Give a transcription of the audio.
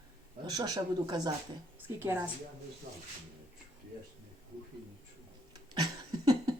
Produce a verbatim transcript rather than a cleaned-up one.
Ну що ще буду казати? Скільки раз? Я не знав, що мене чути. Я ж не глухий, нічого.